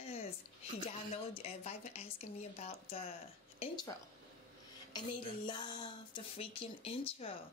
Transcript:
Y'all know everybody been asking me about the intro. And they love the freaking intro.